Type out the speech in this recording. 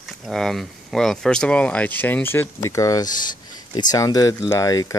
Well, first of all, I changed it because it sounded like